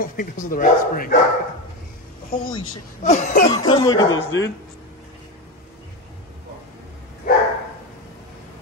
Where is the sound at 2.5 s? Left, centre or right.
Left.